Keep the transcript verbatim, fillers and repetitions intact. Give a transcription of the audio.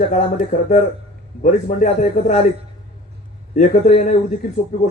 काळामध्ये खरं तर बरीच मंडळी आता एकत्र आलीत. एकत्र येणं एवढी देखील सोपी गोष्ट.